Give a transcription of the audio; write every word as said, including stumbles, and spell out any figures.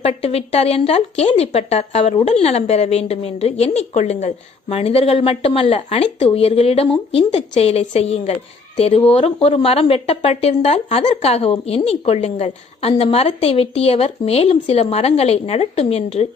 பட்டு விட்டார் என்றால் கேள்விப்பட்டார் அவர் உடல் நலம் பெற வேண்டும் என்று எண்ணிக்கொள்ளுங்கள். மனிதர்கள் மட்டுமல்ல, அனைத்து உயிர்களிடமும் இந்த செயலை செய்யுங்கள். தெருவோரம் ஒரு மரம் வெட்டப்பட்டிருந்தால் அதற்காகவும் எண்ணிக்கொள்ளுங்கள். அந்த மரத்தை வெட்டியவர் மேலும் சில மரங்களை நடட்டும் என்று.